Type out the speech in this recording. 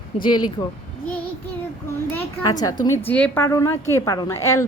J লিখো। যে কিরকম দেখা। আচ্ছা, তুমি জে পারো না, কে পারো না, এল।